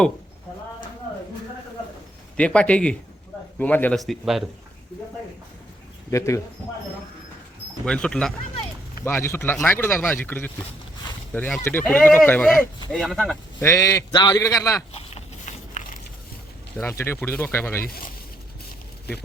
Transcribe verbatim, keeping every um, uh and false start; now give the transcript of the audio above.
ते एक पाठी आहे की तू मारलेला असती बाहेर देते. बैल सुटला, भाजी सुटला. नाही कुठे जात भाजी, इकडे दिसते. तरी आमच्या डेपुटीचं डोकं आहे बघा. यांना सांगा. ए, जा तिकडे करला. तर आमच्या डेपुटीचं डोकं आहे बघा ही.